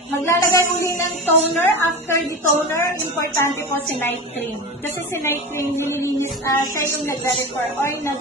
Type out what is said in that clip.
Maglalagay uli ng toner. After the toner, importante po si night cream. Kasi si night cream, nililinis, siya yung nagre-refer or